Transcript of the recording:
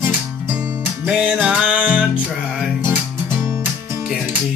Man, I try. Can't be.